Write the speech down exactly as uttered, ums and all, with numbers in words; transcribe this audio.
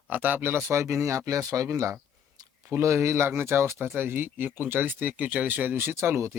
आता आपल्याला सोयाबीन ही आपल्या सोयाबीनला फुलं ही लागण्याची अवस्था ही एकोणचाळीस ते एक्केचाळीसव्या दिवशी चालू होते.